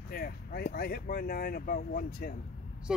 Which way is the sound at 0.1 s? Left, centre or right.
Left.